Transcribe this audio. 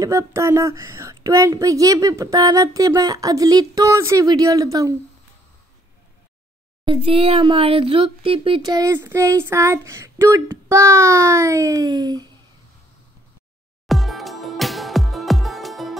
पे बताना, तो एंड पे ये भी बताना कि मैं अगली कौन सी वीडियो लाता हूँ। ये हमारे ग्रुप की पिक्चर इसके साथ। Good bye.